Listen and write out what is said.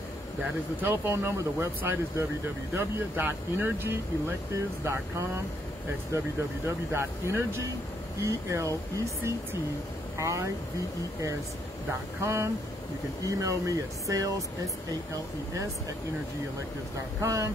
That is the telephone number. The website is www.energyelectives.com. That's www.energyelectives.com. You can email me at sales, S-A-L-E-S, at energyelectives.com.